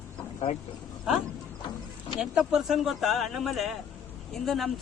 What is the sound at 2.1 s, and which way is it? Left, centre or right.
Speech, centre.